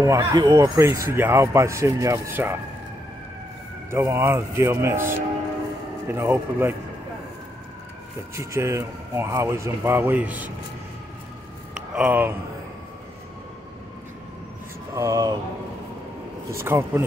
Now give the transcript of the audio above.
I give all praise to Yahweh Shem Yahushua. Double honors GMS. And I hope like the teacher on highways and byways. Just come from the